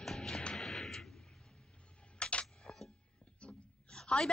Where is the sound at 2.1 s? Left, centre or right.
Left.